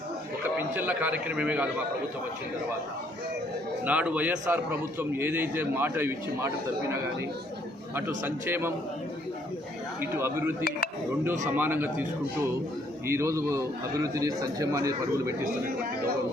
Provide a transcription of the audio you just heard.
ఒక పింఛన్ల కార్యక్రమమే కాదు, మా ప్రభుత్వం వచ్చిన తర్వాత నాడు వైఎస్ఆర్ ప్రభుత్వం ఏదైతే మాట ఇచ్చి మాట తప్పినా కానీ అటు సంక్షేమం ఇటు అభివృద్ధి రెండూ సమానంగా తీసుకుంటూ ఈరోజు అభివృద్ధిని సంక్షేమాన్ని పరుగులు పెట్టిస్తున్నటువంటి గౌరవ.